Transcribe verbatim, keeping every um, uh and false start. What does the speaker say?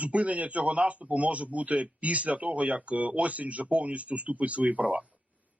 Зупинення цього наступу може бути після того, як осінь вже повністю вступить в свої права.